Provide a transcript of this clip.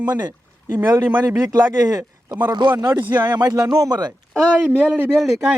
મને એ મેલડી માની બીક લાગે છે. તમારો ડોહા નડશે, અહીંયા માછલા નો મરાય. એ મેલડી બેલડી કાંઈ.